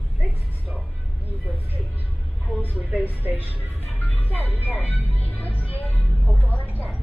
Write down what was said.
Next stop, Yihe Street, Causeway Bay Station. 下一站，怡和街，铜锣湾站。